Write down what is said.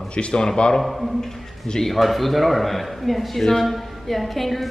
She's still in a bottle? Mm-hmm. Did she eat hard foods at all or not? Yeah, she's on, yeah, kangaroo.